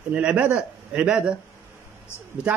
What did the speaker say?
ان العبادة عباده بتاع.